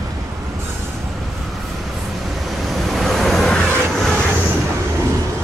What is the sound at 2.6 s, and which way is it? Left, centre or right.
Vehicle, centre.